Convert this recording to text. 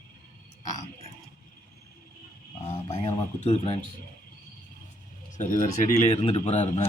பயங்கரமாக குத்துது ஃப்ரெண்ட்ஸ். சரி, வேறு செடியிலே இருந்துட்டு போகிறாரு.